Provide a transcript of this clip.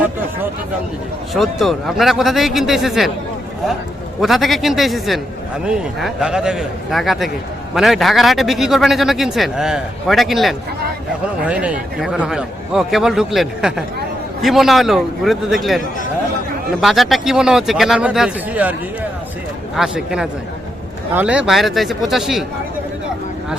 70। আপনারা কোথা থেকে কিনতে এসেছেন? কোথা থেকে কিনতে এসেছেন? আমি হ্যাঁ? ঢাকা থেকে। ঢাকা থেকে। মানে ওই ঢাকার হাটে বিক্রি করবেন এর জন্য কিনছেন? হ্যাঁ। কয়টা কিনলেন? এখনো হয় নাই। এখনো হয় নাই। ও, কেবল ঢুকলেন। কি মনে হলো ঘুরে তো দেখলেন, মানে বাজারটা কি মনে হচ্ছে, কেনার মধ্যে আছে? দেখছি আর কি, আছে। আসে, কেনা যায়। তাহলে বাইরে চাইছে 85 আর।